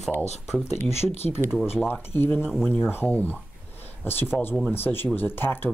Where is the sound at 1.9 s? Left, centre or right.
Left.